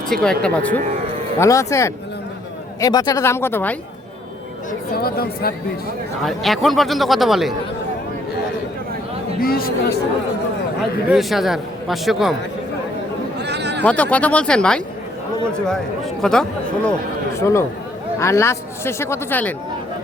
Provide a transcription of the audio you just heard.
কয়েকটা বাছুর। ভালো আছেন? এই বাচ্চাটার দাম কত ভাই? দাম 26। আর এখন পর্যন্ত কত বলে? 20 500। 20,500 কম। কত কত বলছেন ভাই? বলছি ভাই। কত? 16। 16। আর লাস্ট শেষে কত চাইলেন?